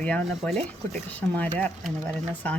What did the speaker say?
അറിയാവുന്ന പോലെ കുട്ടിക്കൃഷ്ണമാരാർ എന്ന് പറയുന്ന.